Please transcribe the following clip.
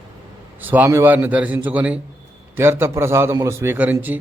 స్వామివారిని దర్శించుకొని తీర్థప్రసాదములు స్వీకరించి.